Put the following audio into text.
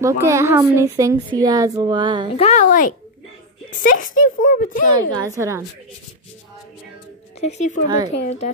Look at how many things he has left. I got like 64 potatoes. Sorry guys, hold on. 64 potatoes.